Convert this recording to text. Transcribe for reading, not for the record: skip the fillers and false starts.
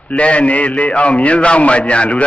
လှည်းနေလှေအောင်းမြင်းဇောင်းမကျန်လူ